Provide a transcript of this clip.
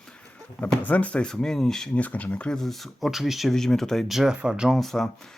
Dobra, Zemsta i sumienie, nieskończony kryzys. Oczywiście widzimy tutaj Jeffa Johnsa.